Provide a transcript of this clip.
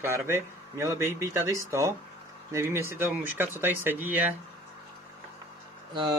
Larvy. Mělo by jich být tady 100. Nevím, jestli to muška, co tady sedí, je.